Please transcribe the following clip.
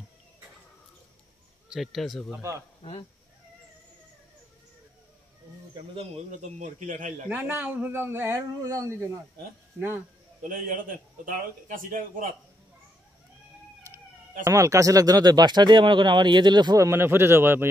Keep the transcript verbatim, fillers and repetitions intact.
চারটা আছে উপরে। হ্যাঁ। কেমনে যাবো? ওইগুলো তো মোর কিলা খাই লাগে। না না, উঠে যাও, এর উঠে যাও দিত না। না। তাহলে ইয়াটা দেন, দাঁড়াও, কাশিটা গোড়াত। আমার কাছে লাগতো না তো, বাসটা দিয়ে মনে করেন আমার ইয়ে দিলে মানে ফুটে যাবো।